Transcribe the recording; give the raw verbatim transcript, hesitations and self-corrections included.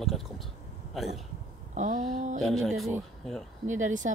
Uitkomt. Uier. Daar Oh, ini dari is eigenlijk voor. Ja. Ini dari.